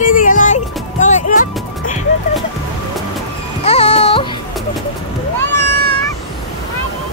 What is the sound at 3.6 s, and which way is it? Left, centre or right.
Music, centre.